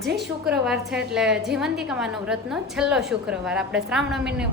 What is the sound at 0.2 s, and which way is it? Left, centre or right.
A woman's voice, centre.